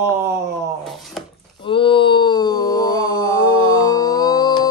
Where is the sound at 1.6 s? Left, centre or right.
Centre.